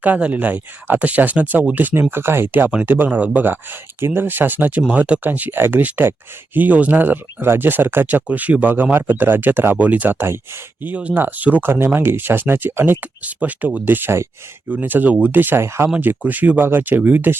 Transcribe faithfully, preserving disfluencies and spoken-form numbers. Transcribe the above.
का झालेला आहे? आता शासनाचा उद्देश नेमका काय आहे ते आपण इथे बघणार आहोत. बघा, केंद्र शासनाची महत्त्वाकांक्षी ॲग्रीस्टॅक ही योजना राज्य सरकारच्या कृषी विभागामार्फत राज्यात राबवली जात आहे. ही योजना सुरू करण्यामागे शासनाचे अनेक स्पष्ट उद्देश आहे. योजनेचा जो उद्देश आहे हा म्हणजे कृषी विभागाच्या विविध.